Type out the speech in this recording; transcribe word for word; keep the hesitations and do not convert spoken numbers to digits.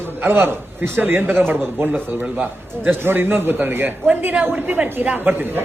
ಹಲವಾರು ಫಿಶ್ ಅಲ್ಲಿ ಏನ್ ಬೇಕಾದ್ರೂ ಮಾಡ್ಬೋದು, ಬೋನ್ಲೆಸ್ ಅಲ್ವಾ? ಜಸ್ಟ್ ನೋಡಿ, ಇನ್ನೊಂದು ಗೊತ್ತಾ ನನಗೆ? ಒಂದಿನ ಉಡುಪಿ ಬರ್ತೀರಾ? ಬರ್ತೀನಿ.